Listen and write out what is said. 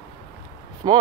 For more